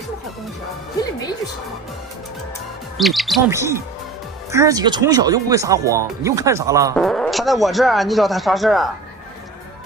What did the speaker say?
什么好东西啊，嘴里没一句实话。你放屁！哥几个从小就不会撒谎，你又看啥了？他在我这儿，你找他啥事儿啊？